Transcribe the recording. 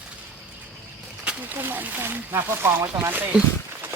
มันก็เหมือนกัน น่ะก็กองไว้ตรงนั้นสิ